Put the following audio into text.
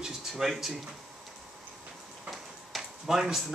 Which is 280, minus the